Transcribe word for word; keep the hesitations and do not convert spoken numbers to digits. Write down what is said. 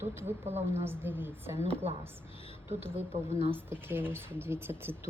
Тут випало у нас, дивіться, ну клас. Тут випав у нас такий ось, дивіться, це.